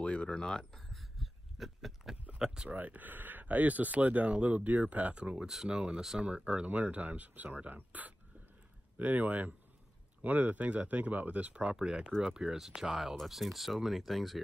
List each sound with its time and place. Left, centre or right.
0.0 s speech: left; by 1.0 s centre
1.1 s a sound: centre
2.3 s speech: centre
2.7 s speech: right
5.7 s speech: centre
6.1 s speech: right
12.5 s speech: centre